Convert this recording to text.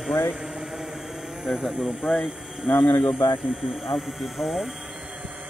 Brake. There's that little brake. Now I'm going to go back into altitude hold.